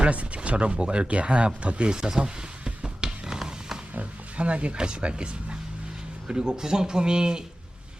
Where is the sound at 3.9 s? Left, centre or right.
Right.